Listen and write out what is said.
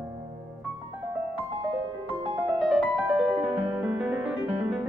(no speech)